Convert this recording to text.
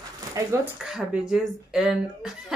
I got cabbages and